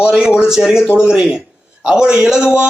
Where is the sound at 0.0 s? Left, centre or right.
Centre.